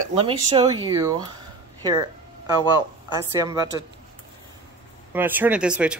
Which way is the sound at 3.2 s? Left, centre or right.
Centre.